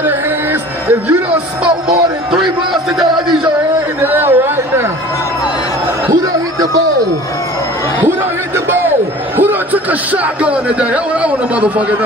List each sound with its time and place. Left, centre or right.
4.0 s chatter: right
8.5 s a sound: right
9.4 s speech: right